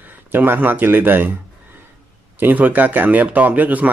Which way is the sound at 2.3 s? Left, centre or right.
Right.